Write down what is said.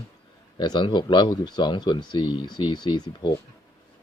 8 2 6 162 ส่วน 4 4 4 16